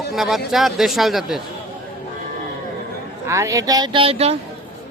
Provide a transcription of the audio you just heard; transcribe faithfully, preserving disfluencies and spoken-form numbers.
না বাচ্চা দেশাল জাতের। আর এটা এটা এটা?